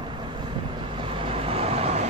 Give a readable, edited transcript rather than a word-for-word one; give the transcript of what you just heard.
(no speech)